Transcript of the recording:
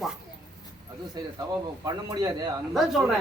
அதுவும் சரி, தவா பண்ண முடியாது. அந்த அதான் சொல்றேன்.